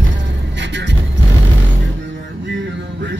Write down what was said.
We in a race.